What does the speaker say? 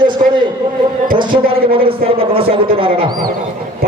చేసుకొని ప్రస్తుతానికి మొదటి స్థానంలో కొనసాగుతున్నారన్న.